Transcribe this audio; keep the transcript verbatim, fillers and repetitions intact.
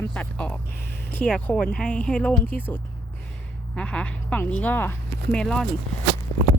ตัดออกเคลียร์โคนให้ให้โล่งที่สุด นะคะ ฝั่งนี้ก็เมลอน